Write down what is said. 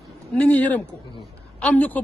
Nit ñi yërëm ko. Am ñu ko.